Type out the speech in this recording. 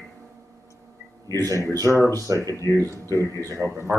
using reserves, they could do it using open market.